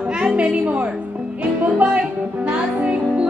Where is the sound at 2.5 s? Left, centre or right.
Right.